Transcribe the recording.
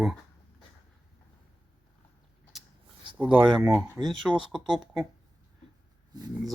Складаємо в іншу воскотопку.